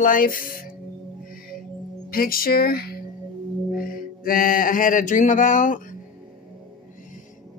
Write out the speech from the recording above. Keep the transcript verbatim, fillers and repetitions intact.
Life picture that I had a dream about.